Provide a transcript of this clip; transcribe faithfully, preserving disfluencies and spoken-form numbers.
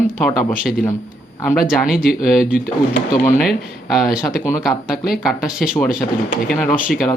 থটা বসাই দিলাম। আমরা জানি যে যুক্তবর্ণের সাথে কোনো কার থাকলে কারটা শেষ ওয়ার্ডের সাথে যুক্ত। এখানে রস্বীকার।